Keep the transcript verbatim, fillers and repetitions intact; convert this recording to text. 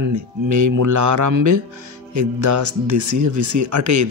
මේ මුල් ආරම්භය එක්දාස් දෙසිය විසි අටේදී.